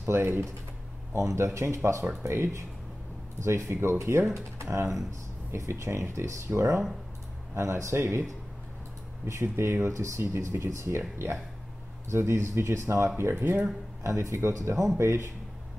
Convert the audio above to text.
Displayed on the change password page. So if we go here and if we change this URL and I save it, we should be able to see these widgets here. Yeah. So these widgets now appear here, and if you go to the home page,